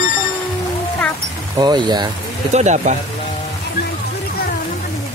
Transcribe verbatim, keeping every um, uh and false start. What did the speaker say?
Oh iya, itu ada apa?